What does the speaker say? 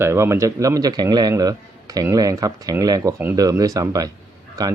ว่ามันจะแข็งแรงเหรอแข็งแรงครับแข็งแรงกว่าของเดิมด้วยซ้ำไป การ